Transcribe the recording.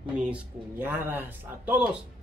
mis cuñadas, a todos.